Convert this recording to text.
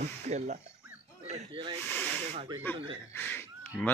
কেলা।